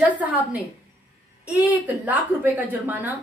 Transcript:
जज साहब ने 1 लाख रुपए का जुर्माना।